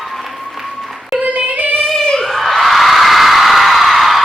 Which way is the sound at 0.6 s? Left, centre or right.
Centre.